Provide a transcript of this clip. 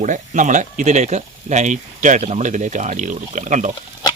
കൂടെ നമ്മൾ ഇതിലേക്ക് ലൈറ്റായിട്ട് നമ്മൾ ഇതിലേക്ക് ആഡ് ചെയ്ത് കൊടുക്കുകയാണ്. കണ്ടോ?